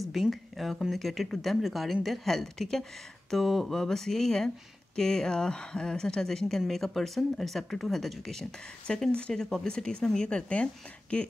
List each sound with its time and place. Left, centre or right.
0.1 s speech: centre; by 11.2 s left